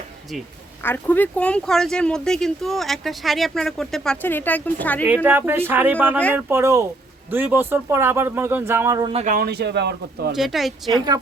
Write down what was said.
জি। আর খুবই কম খরচের মধ্যে কিন্তু একটা শাড়ি আপনারা করতে পারছেন। এটা একদম শাড়ির জন্য এটা আপনি শাড়ি খুবই সুন্দর হবে। বানানোর পরেও 2 বছর পর আবার মনে করেন জামার ওড়না গাউন হিসেবে ব্যবহার করতে পারবেন। যেটা ইচ্ছা। এই।